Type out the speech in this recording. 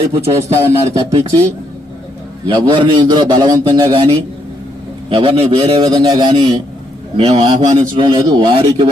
వైపు చూస్తా ఉన్నారు తప్పించి ఎవరిని ఇందులో బలవంతంగా కానీ ఎవరిని వేరే విధంగా కానీ మేము ఆహ్వానించడం లేదు. వారికి.